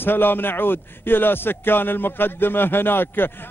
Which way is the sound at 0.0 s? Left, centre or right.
Left.